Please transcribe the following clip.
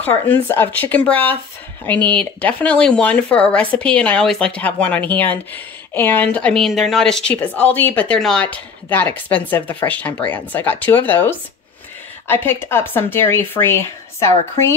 Cartons of chicken broth. I need definitely one for a recipe, and I always like to have one on hand. And I mean, they're not as cheap as Aldi, but they're not that expensive, the Fresh Thyme brand. So I got two of those. I picked up some dairy-free sour cream.